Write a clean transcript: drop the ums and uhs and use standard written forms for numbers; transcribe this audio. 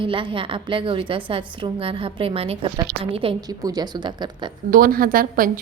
महिला ह्या आपल्या गौरीचा साज शृंगार हा प्रेमाने करतात आणि त्यांची पूजासुद्धा करतात. 2025.